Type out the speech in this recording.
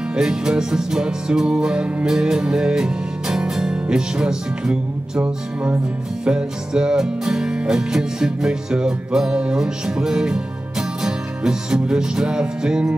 Ich weiß, das magst du an mir nicht. Ich schmeiß die Glut aus meinem Fenster. Ein Kind sieht mich dabei und spricht: Bist du der Schlaf, den